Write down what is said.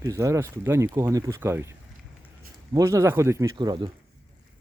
І зараз туди нікого не пускають. Можна заходити в міську раду?